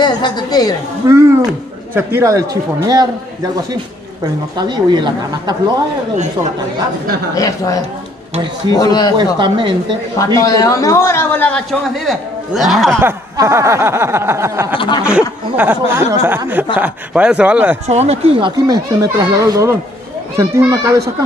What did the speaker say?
Ese tigre. Se tira del chifonier, de algo así. Pero no está vivo y la cama está floja, de un solo tablazo. Eso es. Pues sí, supuestamente. Para todo mejor hago el agachón así, ve. Vaya, se va. Solo aquí se me trasladó el dolor. Sentí una cabeza acá.